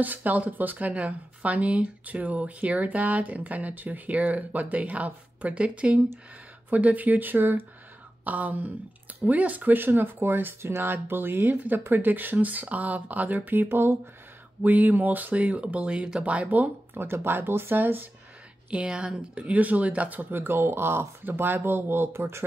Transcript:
Just felt it was kind of funny to hear that and kind of to hear what they have predicting for the future. We as Christians, of course, do not believe the predictions of other people. We mostly believe the Bible, what the Bible says, and usually that's what we go off. The Bible will portray.